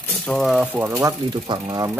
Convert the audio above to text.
Cho phù hợp các bác đi từ khoảng.